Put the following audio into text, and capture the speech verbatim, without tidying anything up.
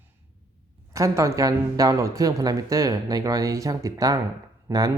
ขั้นตอนการดาวน์โหลดเครื่องพารามิเตอร์ในกรณีที่ช่างติดตั้งนั้น